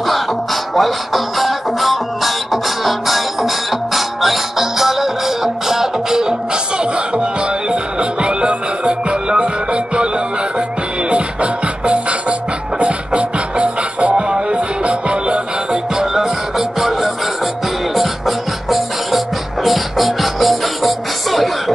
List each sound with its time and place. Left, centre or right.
0.7 s music: centre; by 16.1 s right
16.1 s music: centre